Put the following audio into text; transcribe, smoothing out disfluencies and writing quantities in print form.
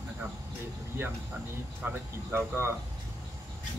นะครับเยี่ยมตอนนี้ภารกิจเราก็